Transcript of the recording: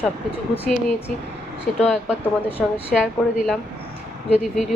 সব কিছু গুছিয়ে নিয়েছি, সেটাও একবার তোমাদের সঙ্গে শেয়ার করে দিলাম। যদি ভিডিও।